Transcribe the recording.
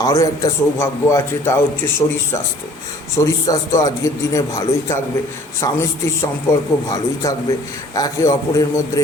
আরও একটা সৌভাগ্য আছে, তা হচ্ছে শরীর স্বাস্থ্য। শরীর স্বাস্থ্য আজকের দিনে ভালোই থাকবে। স্বামী স্ত্রীর সম্পর্ক ভালোই থাকবে। একে অপরের মধ্যে।